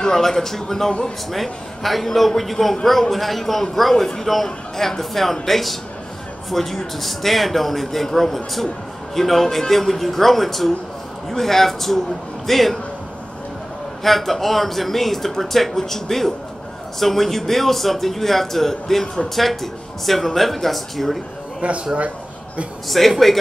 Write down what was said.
You are like a tree with no roots, man. How you know where you're going to grow and how you going to grow if you don't have the foundation for you to stand on and then grow into, you know? And then when you grow into, you have to then have the arms and means to protect what you build. So when you build something, you have to then protect it. 7-Eleven got security. That's right. Safeway got